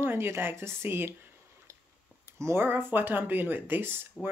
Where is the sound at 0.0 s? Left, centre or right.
Right.